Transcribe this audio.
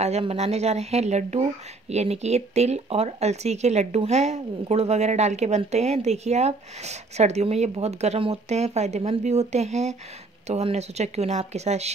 आज हम बनाने जा रहे हैं लड्डू, यानी कि ये तिल और अलसी के लड्डू हैं, गुड़ वगैरह डाल के बनते हैं। देखिए आप, सर्दियों में ये बहुत गर्म होते हैं, फ़ायदेमंद भी होते हैं। तो हमने सोचा क्यों ना आपके साथ।